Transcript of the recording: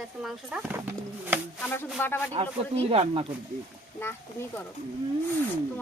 আজকে মাংসটা আমরা শুধু বাটাবাটি গুলো করে দিই। রান্না করবি? না, তুমি করো।